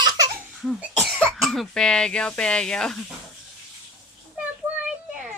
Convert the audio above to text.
แปลอีกแล้วแปลอีกแล้ว